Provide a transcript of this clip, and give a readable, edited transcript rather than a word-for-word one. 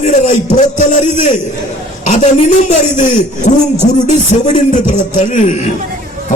மானிடராய் பிறத்தல் அரிது, அதனினும் அரிது கூன் குருடு செவிடென்று பிறத்தல்.